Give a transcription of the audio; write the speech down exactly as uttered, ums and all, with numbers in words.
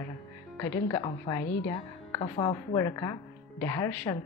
Ka dinga amfani da ƙafafuwarka da harshen.